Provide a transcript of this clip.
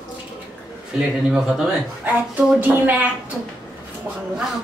প্লেটে নিব প্রথমে। এত ডিম, এত।